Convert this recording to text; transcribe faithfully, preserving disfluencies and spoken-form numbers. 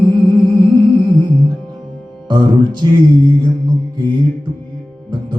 അരുൾ ചെയ്യുന്നു കേട്ടു. ബന്ധ.